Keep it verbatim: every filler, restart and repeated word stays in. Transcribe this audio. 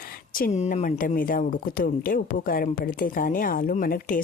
చిన్న మంట మీద ఉడుకుతూ ఉంటే ఉప్పు కారం పడితే కానీ ఆలు మనకు టేస్ట్.